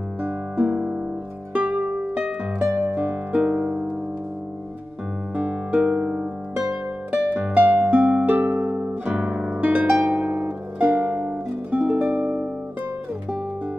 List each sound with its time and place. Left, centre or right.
0.2 s music: right
5.3 s music: right
7.1 s harp: right
9.1 s guitar: centre
9.8 s harp: centre
11.7 s music: right